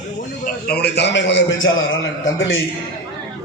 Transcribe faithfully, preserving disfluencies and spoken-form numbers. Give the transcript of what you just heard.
நம்முடைய தலைமை கழக பேச்சாளர் அண்ணன் கந்தளி.